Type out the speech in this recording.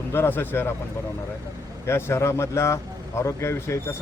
सुंदर असं शहर आपण बनवणार आहे. या शहरामधल्या आरोग्याविषयीच्या.